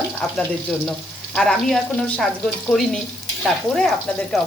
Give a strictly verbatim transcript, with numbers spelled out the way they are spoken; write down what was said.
আপনাদের জন্য। আর আমিও এখনও সাজগোজ করিনি, তারপরে আপনাদেরকে।